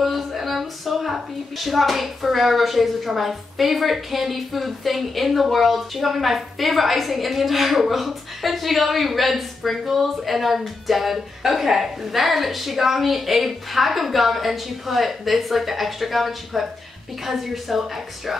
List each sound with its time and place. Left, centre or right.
0.0 s a woman's voice: centre